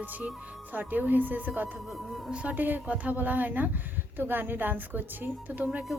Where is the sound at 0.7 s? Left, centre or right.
Right.